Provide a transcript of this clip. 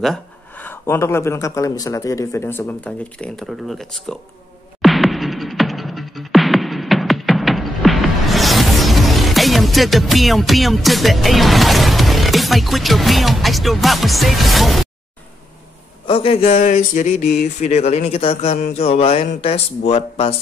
Untuk lebih lengkap kalian bisa lihat aja di video yang sebelum kita lanjut, kita intro dulu, let's go. AM to the PM, PM to the AM. If I quit your BM, I still rock Mercedes. Oke guys, jadi di video kali ini kita akan cobain tes buat pas.